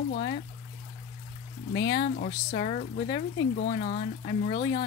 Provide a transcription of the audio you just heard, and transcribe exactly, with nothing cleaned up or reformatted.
What? Ma'am or sir, with everything going on, I'm really on.